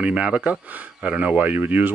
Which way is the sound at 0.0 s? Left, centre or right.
Right.